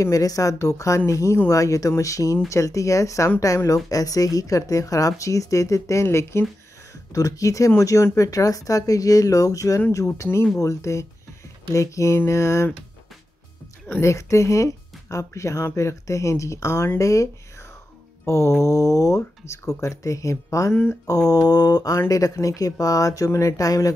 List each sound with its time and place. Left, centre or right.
0.0 s speech: left
7.2 s speech: left
9.8 s speech: left
14.0 s speech: left
18.2 s music: left
18.6 s speech: left
21.3 s mantra: left
22.3 s speech: left